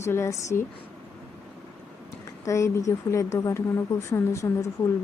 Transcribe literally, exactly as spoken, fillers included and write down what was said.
চলে আসছি। তো এইদিকে ফুলের দোকানগুলো খুব সুন্দর সুন্দর ফুল।